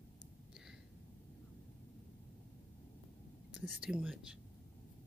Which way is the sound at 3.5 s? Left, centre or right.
Centre.